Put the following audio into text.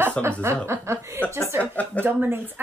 Sums us up. Just sort of dominates.